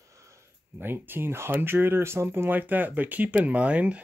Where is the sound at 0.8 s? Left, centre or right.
Right.